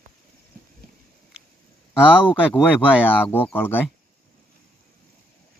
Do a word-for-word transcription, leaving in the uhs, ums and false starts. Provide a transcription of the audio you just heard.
આવું કંઈક હોય ભાઈ આ ગોકળ ગાય.